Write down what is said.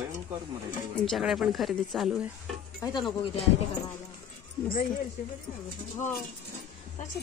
यांच्याकडे पण खरेदी चालू आहे. नको. हो.